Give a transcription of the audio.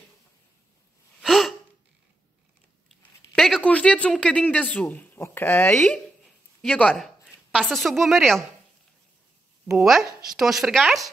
Pega com os dedos um bocadinho de azul, ok? E agora? Passa sobre o amarelo. Boa, estão a esfregar?